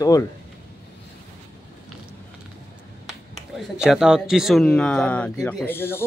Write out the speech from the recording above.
To all. Shout out Jason De La Cruz.